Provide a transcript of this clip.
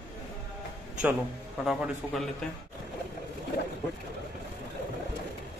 चलो फटाफट इसको कर लेते हैं।